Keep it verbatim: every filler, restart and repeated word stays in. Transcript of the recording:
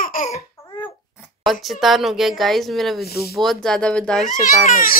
बहुत शैतान हो गया गाइस मेरा विदु, बहुत ज्यादा वेदांश शैतान हो गया।